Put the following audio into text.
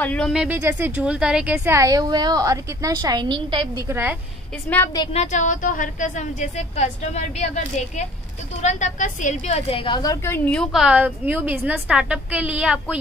पल्लों में भी जैसे झूल तरीके से आए हुए हो और कितना शाइनिंग टाइप दिख रहा है। इसमें आप देखना चाहो तो हर कस्टमर, जैसे कस्टमर भी अगर देखे तो तुरंत आपका सेल भी हो जाएगा। अगर कोई new business startup के लिए आपको।